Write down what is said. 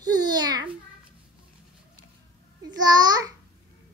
Ham. The.